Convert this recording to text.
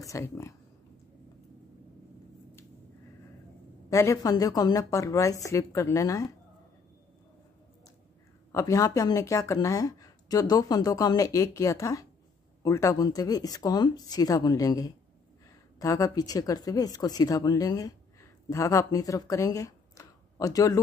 Side में। पहले फंदे को हमने पर्लवाइज स्लिप कर लेना है। अब यहाँ पे हमने क्या करना है, जो दो फंदों का हमने एक किया था उल्टा बुनते हुए, इसको हम सीधा बुन लेंगे। धागा पीछे करते हुए इसको सीधा बुन लेंगे, धागा अपनी तरफ करेंगे और जो लूप।